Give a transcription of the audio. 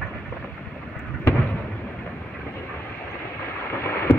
(no speech)